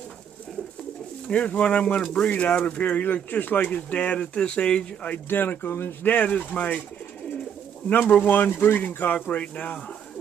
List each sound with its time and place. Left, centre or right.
1.3 s speech: left
5.3 s speech: left
5.7 s a man's voice: left
6.0 s speech: left
7.9 s speech: left